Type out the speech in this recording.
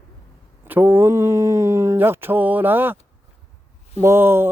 좋은 약초나 뭐.